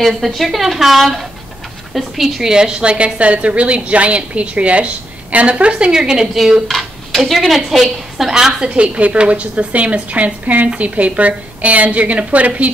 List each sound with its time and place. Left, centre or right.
0.0 s a woman's voice: centre
8.6 s a woman's voice: right